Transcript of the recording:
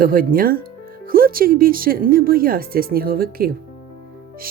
Того дня хлопчик більше не боявся сніговиків.